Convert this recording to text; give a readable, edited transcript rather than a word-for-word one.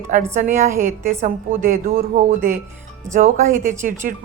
अडचणी आहेत ते संपू दे, दूर होऊ दे. जो काही ते चिडचिड.